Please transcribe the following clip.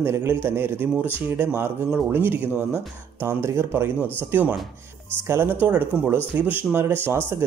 നിലകളിൽ തന്നെ രതിമൂർച്ചയുടെ മാർഗങ്ങൾ ഒളിഞ്ഞിരിക്കുന്നുവെന്ന് താന്ത്രികർ പറയുന്നു. അത് സത്യവുമാണ്. സ്ഖലനത്തോടടുക്കുമ്പോൾ സ്ത്രീ പുരുഷന്മാരുടെ ശ്വാസഗതി.